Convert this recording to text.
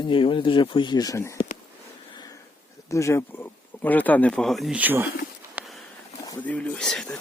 Ні, вони дуже поїжджені. Дуже, може, та не погано, нічого. Подивлюся.